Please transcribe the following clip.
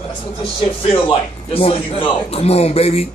That's what this shit feel like, just so you know. Come on, baby.